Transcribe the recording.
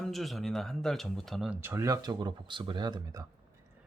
3주 전이나 한 달 전부터는 전략적으로 복습을 해야 됩니다.